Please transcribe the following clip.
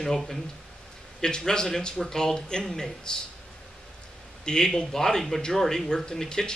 Opened, its residents were called inmates. The able-bodied majority worked in the kitchen.